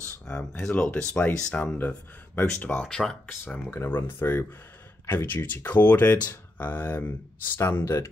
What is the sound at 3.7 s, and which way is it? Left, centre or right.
Speech, left.